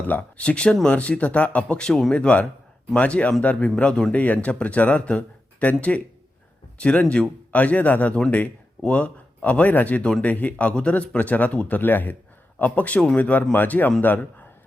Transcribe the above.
साधला. शिक्षण महर्षी तथा अपक्ष उमेदवार माजी आमदार भीमराव धोंडे यांच्या प्रचारार्थ त्यांचे चिरंजीव अजयदादा धोंडे व अभयराजे धोंडे हे अगोदरच प्रचारात उतरले आहेत. अपक्ष उमेदवार माजी आमदार.